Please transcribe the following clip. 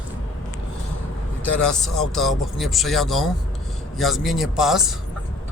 I teraz auta obok mnie przejadą. Ja zmienię pas.